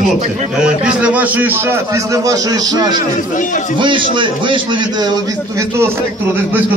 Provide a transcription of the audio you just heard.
Хлопці, після вашої шашки вийшли від того сектору десь близько.